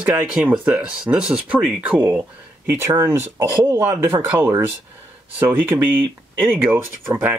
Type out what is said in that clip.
This guy came with this, and this is pretty cool. He turns a whole lot of different colors, so he can be any ghost from Pac.